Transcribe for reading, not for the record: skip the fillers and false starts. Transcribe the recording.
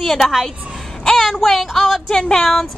Hacienda Heights, and weighing all of 10 pounds.